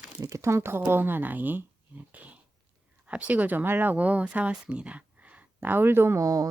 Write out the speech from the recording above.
이렇게 통통한 아이 이렇게 합식을 좀 하려고 사왔습니다. 나울도 뭐.